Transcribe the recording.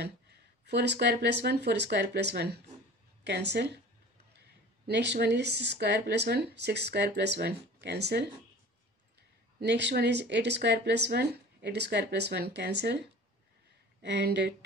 4 square plus 1, 4 square plus 1, cancel. Next one is 6 square plus 1, 6 square plus 1, cancel. Next one is 8 square plus 1, 8 square plus 1, cancel. And